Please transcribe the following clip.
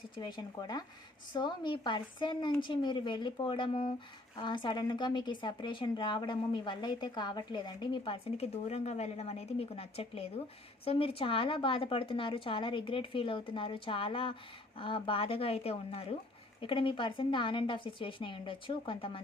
Situation కూడా. So మీ person నుంచి మీరు వెళ్ళిపోవడము, సడన్గా మీకు ఈ సపరేషన్ రావడము మీ వల్ల అయితే కావట్లేదండి. మీ పర్సన్కి దూరంగా వెళ్ళడం అనేది మీకు నచ్చట్లేదు. సో మీరు చాలా బాధపడుతున్నారు, చాలా రిగ్రెట్ ఫీల్ అవుతున్నారు, చాలా బాధగా అయితే ఉన్నారు. ఇక్కడ మీ person on and off situation అయి ఉండొచ్చు కొంతమంది.